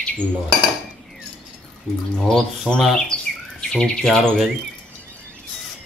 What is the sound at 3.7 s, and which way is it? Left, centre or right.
Speech, centre.